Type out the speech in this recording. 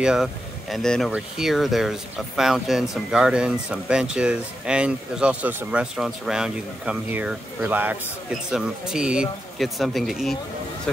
And then over here, there's a fountain, some gardens, some benches, and there's also some restaurants around. You can come here, relax, get some tea, get something to eat. So